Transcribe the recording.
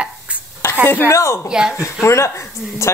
No! Yes. We're not.